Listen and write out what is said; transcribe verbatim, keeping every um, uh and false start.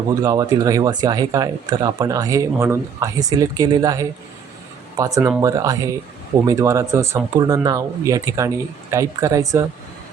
गावातील रहिवासी आहे काय? तर आपण आहे म्हणून आहे सिलेक्ट केलेलं आहे. पाच नंबर आहे, उमेदवाराचं संपूर्ण नाव या ठिकाणी टाईप करायचं.